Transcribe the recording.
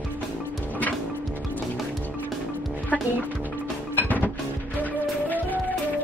さっき。